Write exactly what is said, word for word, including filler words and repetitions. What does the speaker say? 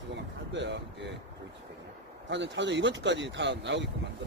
막 할 거야. 이게. 보이지? 다, 다 이번 주까지 다 나오게끔 만들어.